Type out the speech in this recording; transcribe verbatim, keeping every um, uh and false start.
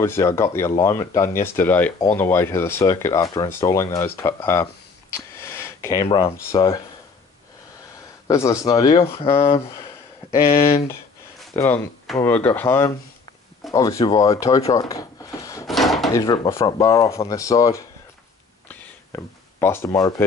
Obviously, I got the alignment done yesterday on the way to the circuit after installing those uh, camber arms, so that's less than ideal. Um, and then on, when I got home, obviously via tow truck, he's ripped my front bar off on this side and busted my repair.